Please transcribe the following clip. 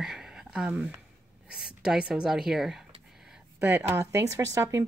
Daiso's out here. But thanks for stopping.